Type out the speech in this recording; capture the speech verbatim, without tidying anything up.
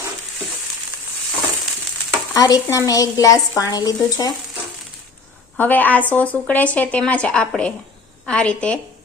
આ રીતના મેં એક ગ્લાસ પાણી લીધું છે. હવે આ સોસ ઉકળે છે તેમાં જ આપણે આ રીતે.